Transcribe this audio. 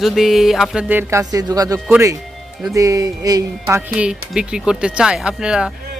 যদি আপনাদের কাছে যোগাযোগ করে যদি এই পাখি বিক্রি করতে চায়, আপনারা